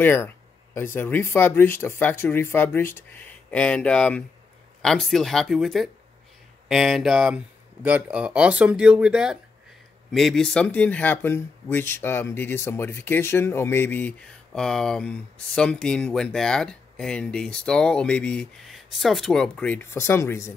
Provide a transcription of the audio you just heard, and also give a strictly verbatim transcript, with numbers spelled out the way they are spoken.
It's a refurbished, a factory refurbished, and um, I'm still happy with it. And um, got an awesome deal with that. Maybe something happened which um, they did some modification, or maybe um, something went bad and they install, or maybe software upgrade for some reason.